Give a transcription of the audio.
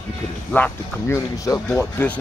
You could have locked the communities up, bought business.